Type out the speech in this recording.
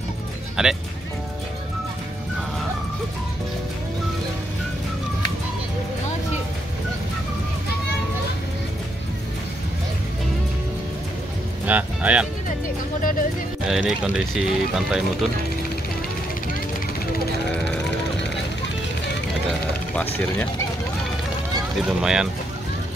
Adek. Nah, Ayan. Ya, ini kondisi Pantai Mutun. Ada pasirnya. Ini lumayan.